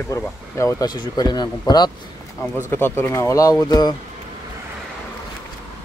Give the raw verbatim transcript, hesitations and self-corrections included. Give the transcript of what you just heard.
Vorba. Ia uitați ce jucărie mi-am cumpărat. Am văzut că toată lumea o laudă.